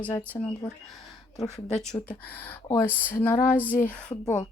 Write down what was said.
Взятися на двор, трохи буде чути. Ось, наразі футболки.